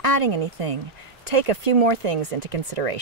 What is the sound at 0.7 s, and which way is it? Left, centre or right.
Speech, right.